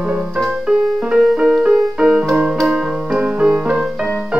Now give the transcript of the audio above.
(no speech)